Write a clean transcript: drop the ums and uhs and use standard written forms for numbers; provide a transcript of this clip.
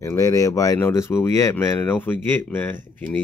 And let everybody know this where we at, man. And don't forget, man, if you need